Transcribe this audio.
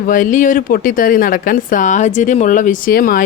വലിയൊരു പൊട്ടിത്തെറി നടക്കാൻ സാഹചര്യമുള്ള വിഷയമായി.